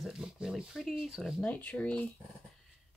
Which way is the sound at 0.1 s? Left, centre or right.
Centre.